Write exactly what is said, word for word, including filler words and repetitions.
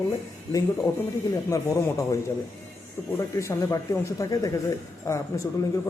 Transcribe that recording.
করলে লিঙ্গটা অটোমেটিক্যালি আপনার বড় মোটা হয়ে যাবে। তো প্রোডাক্টের সামনে বাড়তি অংশ থাকে, দেখা যায় আপনার ছোটো লিঙ্গের উপর।